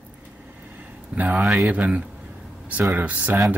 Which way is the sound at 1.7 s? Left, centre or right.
Right.